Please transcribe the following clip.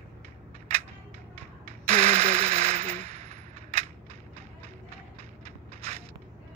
Mga.